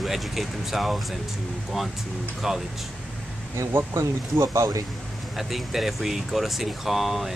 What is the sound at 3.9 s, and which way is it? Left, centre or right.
Speech, right.